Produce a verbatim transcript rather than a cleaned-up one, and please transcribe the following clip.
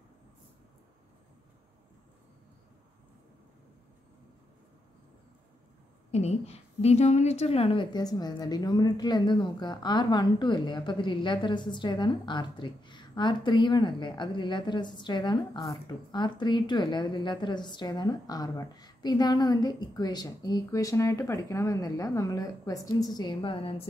ഇനി ഡിനോമിനേറ്ററിലാണ് വ്യത്യാസം വരുന്നത്. ഡിനോമിനേറ്ററിൽ എന്ത് നോക്കുക? R one two അല്ലേ, അപ്പോൾ അതിലില്ലാത്ത റെസിസ്റ്റർ ഏതാണ്? R three. R three one അല്ലേ, അതിലില്ലാത്ത റെസിസ്റ്റർ ഏതാണ്? R two. R three two അല്ലേ, അതിലില്ലാത്ത റെസിസ്റ്റർ ഏതാണ്? R one. അപ്പോൾ ഇതാണ് അതിന്റെ ഇക്വേഷൻ. ഈ ഇക്വേഷനായിട്ട് പഠിക്കണമെന്നില്ല, നമ്മൾ ക്വസ്റ്റ്യൻസ് ചെയ്യുമ്പോൾ അതിനനുസരിച്ച്.